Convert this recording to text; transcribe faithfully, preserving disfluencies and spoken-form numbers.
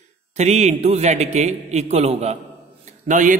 Three into Z के equal होगा। Now ये।